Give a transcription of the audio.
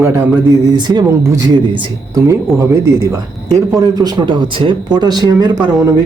আমরা দিয়ে দিয়েছি এবং বুঝিয়ে দিয়েছি, তুমি ওভাবে দিয়ে দিবা। এরপরের প্রশ্নটা হচ্ছে পটাশিয়ামের পারমাণবিক